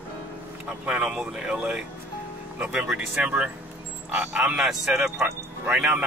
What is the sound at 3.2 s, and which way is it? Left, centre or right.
A man's voice, right.